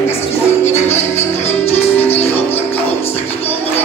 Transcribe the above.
Kasi dihang ginagay nato ang Diyos, nagalihok ang gahom sa Ginoo, mga.